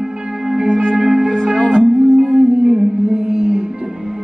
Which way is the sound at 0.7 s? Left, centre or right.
Left.